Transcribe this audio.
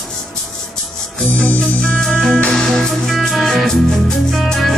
(no speech)